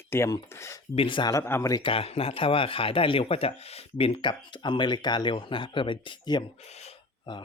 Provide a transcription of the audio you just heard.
ตรียมบินสหรัฐอเมริกานะถ้าว่าขายได้เร็วก็จะบินกลับอเมริกาเร็วนะเพื่อไปเยี่ยม